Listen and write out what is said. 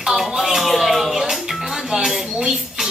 Thank you, thank you. This moisty.